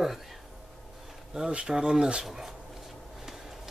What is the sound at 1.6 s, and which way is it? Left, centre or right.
Speech, centre.